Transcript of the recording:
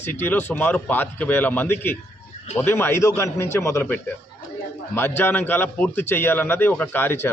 సిటీలో సుమారు 25,000 మందికి ఉదయం 5వ గంట నుంచే మొదలుపెట్టారు. మధ్యాహ్నం కల్లా పూర్తి చేయాలన్నది ఒక కార్యాచరణ.